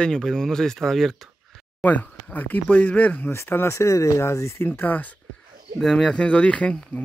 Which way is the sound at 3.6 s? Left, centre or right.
Left.